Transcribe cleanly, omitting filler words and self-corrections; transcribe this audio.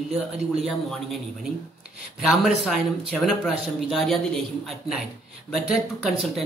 Gulika morning and evening. Brahmarasayanam, Chyavanaprasham, Vidaryadi Lehim at night. Better to consult an